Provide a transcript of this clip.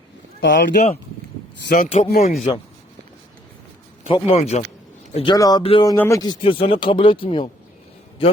Arda, sen top mu oynayacaksın? Top mu oynayacaksın? E gel, abiler oynamak istiyor, seni kabul etmiyor.